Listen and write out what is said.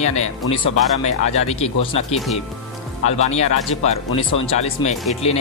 ने 1912 में आज़ादी की घोषणा की थी। अल्बानिया राज्य पर 1939 में इटली ने